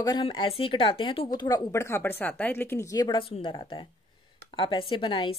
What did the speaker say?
अगर हम ऐसे ही कटाते हैं तो वो थोड़ा उबड़ खाबड़ सा आता है, लेकिन ये बड़ा सुंदर आता है। आप ऐसे बनाएं।